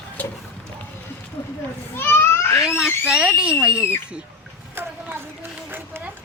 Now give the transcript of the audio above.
এই মাছটাও ডিম হয়ে গেছে।